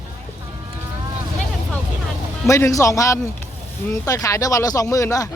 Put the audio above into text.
ไม่ถึง 2,000 ไม่ถึง 2,000แต่ขายได้วันละ20,000นะ